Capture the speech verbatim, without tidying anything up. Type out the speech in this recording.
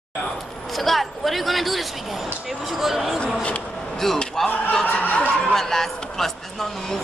So guys, what are we gonna do this weekend? Maybe we should go to the movies. Dude, why would we go to the movies? We went last week. Plus, there's no new movie.